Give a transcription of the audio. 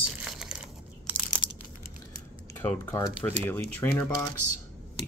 Code card for the Elite Trainer box, the